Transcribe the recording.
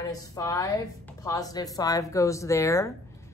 Minus 5, positive 5 goes there.